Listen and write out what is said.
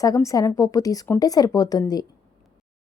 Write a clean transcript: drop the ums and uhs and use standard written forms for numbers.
సగం శనగపప్పు తీసుకుంటే సరిపోతుంది.